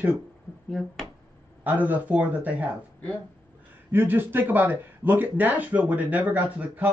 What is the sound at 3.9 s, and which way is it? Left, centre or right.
Speech, right.